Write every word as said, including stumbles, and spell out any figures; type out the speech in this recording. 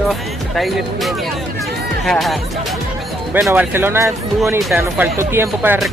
Está divirtiendo. Bueno, Barcelona es muy bonita, nos faltó tiempo para